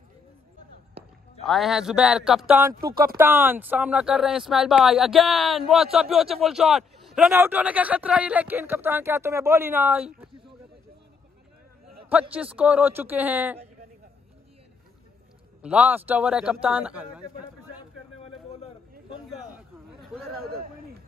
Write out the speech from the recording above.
आए हैं जुबैर, कप्तान टू कप्तान सामना कर रहे हैं इस्माइल भाई। Again what's a beautiful shot, run out होने का खतरा ही, लेकिन कप्तान के हाथों में बॉल ही ना आई। 25 स्कोर हो चुके हैं, लास्ट ओवर है कप्तान।